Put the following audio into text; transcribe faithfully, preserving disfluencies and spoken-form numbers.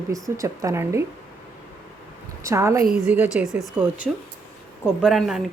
చూపిస్తూ చెప్తానండి. చాలా ఈజీగా చేసేసుకోవచ్చు కొబ్బరి అన్నానికి.